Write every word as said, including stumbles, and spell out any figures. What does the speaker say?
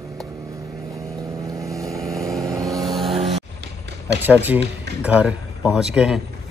अच्छा जी, घर पहुंच गए हैं।